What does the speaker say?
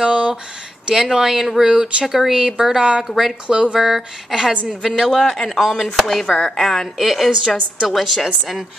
Dandelion root, chicory, burdock, red clover. It has vanilla and almond flavor, and it is just delicious. And